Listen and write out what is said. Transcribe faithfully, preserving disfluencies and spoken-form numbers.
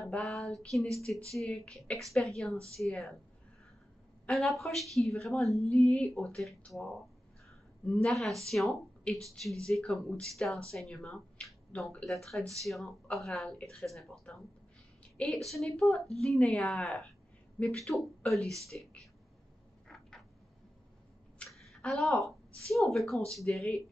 Verbal, kinesthétique, expérientiel. Une approche qui est vraiment liée au territoire. Narration est utilisée comme outil d'enseignement, donc la tradition orale est très importante. Et ce n'est pas linéaire, mais plutôt holistique. Alors, si on veut considérer